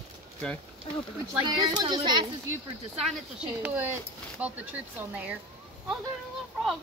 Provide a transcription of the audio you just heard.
Okay. Like this one just asks you for to sign it, so she put both the troops on there. Oh, there's a little frog.